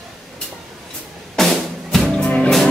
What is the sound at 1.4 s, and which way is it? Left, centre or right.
Music, centre.